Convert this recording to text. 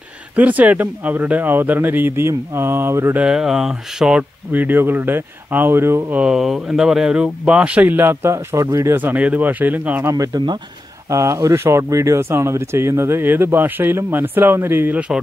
തീർച്ചയായിട്ടും അവരുടെ അവതരണ രീതിയും അവരുടെ ഷോർട്ട് വീഡിയോകളുടെ ആ ഒരു എന്താ പറയുക, ഒരു ഭാഷയില്ലാത്ത ഷോർട്ട് വീഡിയോസാണ്. ഏത് ഭാഷയിലും കാണാൻ പറ്റുന്ന ഒരു ഷോർട്ട് വീഡിയോസാണ് അവർ ചെയ്യുന്നത്. ഏത് ഭാഷയിലും മനസ്സിലാവുന്ന രീതിയിലുള്ള ഷോർട്ട്.